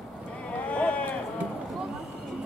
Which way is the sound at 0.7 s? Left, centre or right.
Left.